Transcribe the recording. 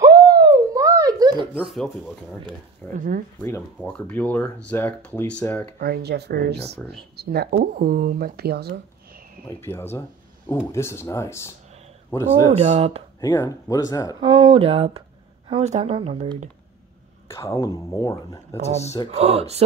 Oh my goodness. They're filthy looking, aren't they? All right. Read them. Walker Buehler, Zach Plesac. Ryan Jeffers. Ryan Jeffers. Ooh, Mike Piazza. Mike Piazza. Ooh, this is nice. What is this? Hold up. Hang on. What is that? Hold up. How is that not numbered? Colin Moran. That's a sick card.